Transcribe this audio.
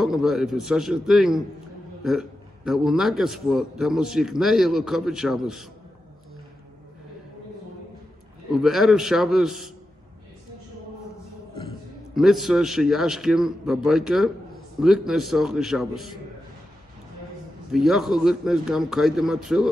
About if it's such a thing that will not get spoiled, that must yiknei will cover Shabbos. Ube'erev Shabbos mitzvah sheyashkim babayka liknes soch Shabbos. V'yachol liknes gam kaidem atfilah.